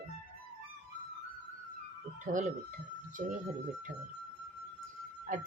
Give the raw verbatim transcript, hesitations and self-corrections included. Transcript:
Vitthal Vitthal, Jai Hari Vitthal.